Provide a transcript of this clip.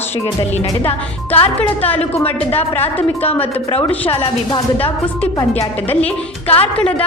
ಆಶ್ರಯದಲ್ಲಿ ನಡೆದ ಕಾರ್ಕಳ ತಾಲೂಕು ಮಟ್ಟದ ಪ್ರಾಥಮಿಕ ಮತ್ತು ಪ್ರೌಢಶಾಲಾ ವಿಭಾಗದ ಕುಸ್ತಿ ಪಂದ್ಯಾಟದಲ್ಲಿ ಕಾರ್ಕಳದ